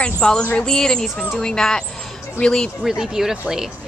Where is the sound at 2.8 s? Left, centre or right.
Centre.